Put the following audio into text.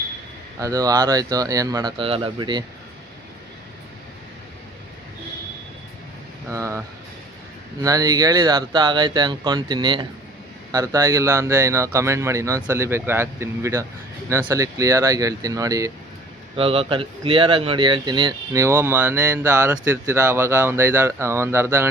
ಅದು ಆರೋಯ್ತು, ಏನು ಮಾಡೋಕ್ಕಾಗಲ್ಲ ಬಿಡಿ. ನಾನು ಈಗ ಹೇಳಿದ ಅರ್ಥ ಆಗೈತೆ ಅಂದ್ಕೊತೀನಿ. ಅರ್ಥ ಆಗಿಲ್ಲ ಅಂದರೆ ಏನೋ ಕಮೆಂಟ್ ಮಾಡಿ, ಇನ್ನೊಂದ್ಸಲಿ ಬೇಕಾದ್ರೆ ಹಾಕ್ತೀನಿ ವಿಡಿಯೋ, ಇನ್ನೊಂದ್ಸಲಿ ಕ್ಲಿಯರಾಗಿ ಹೇಳ್ತೀನಿ ನೋಡಿ. ಇವಾಗ ಕ್ಲಿಯರಾಗಿ ನೋಡಿ ಹೇಳ್ತೀನಿ. ನೀವು ಮನೆಯಿಂದ ಆರಿಸ್ತಿರ್ತೀರ, ಆವಾಗ ಒಂದು ಐದಾರು ಒಂದು ಅರ್ಧ ಗಂಟೆ.